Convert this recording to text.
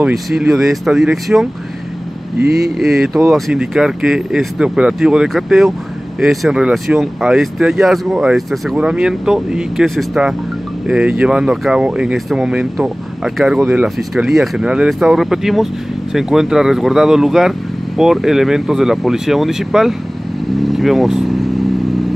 Domicilio de esta dirección y todo hace indicar que este operativo de cateo es en relación a este hallazgo, a este aseguramiento y que se está llevando a cabo en este momento a cargo de la Fiscalía General del Estado. Repetimos, se encuentra resguardado el lugar por elementos de la Policía Municipal. Aquí vemos.